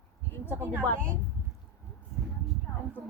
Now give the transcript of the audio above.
Dun sa kagubatan. Ayun.